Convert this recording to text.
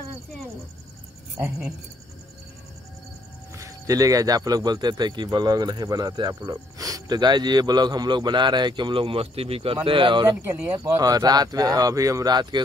चलिए गाइस, आप लोग बोलते थे कि ब्लॉग नहीं बनाते आप लोग, तो गाइस ये ब्लॉग हम लोग बना रहे हैं कि हम लोग मस्ती भी करते हैं और मनोरंजन के लिए बहुत अच्छा हाँ, रात में लगता है। अभी हम रात के।